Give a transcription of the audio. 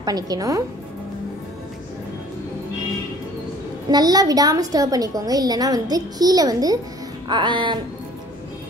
பண்ணிக்கணும். நல்லா விடாமல் ஸ்டர் பண்ணிக்கோங்க. இல்லைனா வந்து கீழே வந்து.